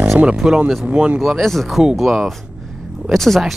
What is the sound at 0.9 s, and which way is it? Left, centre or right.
Speech, right.